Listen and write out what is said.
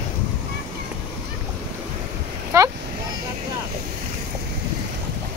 Komm.